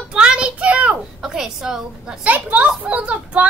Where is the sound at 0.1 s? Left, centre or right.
Centre.